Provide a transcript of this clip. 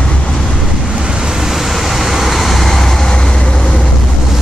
(no speech)